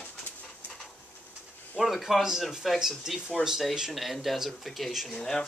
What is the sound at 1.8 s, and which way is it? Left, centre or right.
Speech, centre.